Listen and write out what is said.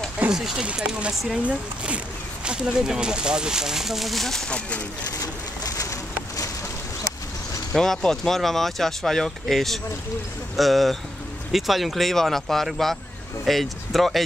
Először is tegyük el jó messzire innen. Attila, védd el a dobozokat. Jó napot, Morva Mátyás vagyok, és itt vagyunk Lévana Parkban. Egy